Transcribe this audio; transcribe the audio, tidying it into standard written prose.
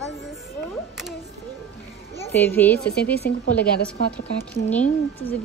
TV 65 polegadas 4K, 520.